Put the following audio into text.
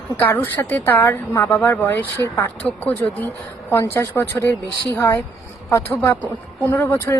কারুর সাথে তার মা বাবার বয়সের পার্থক্য যদি 50 বছরের বেশি হয় অথবা 15 বছরের।